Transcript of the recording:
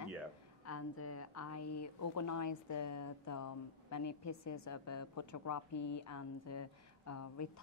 And I organized the many pieces of photography and.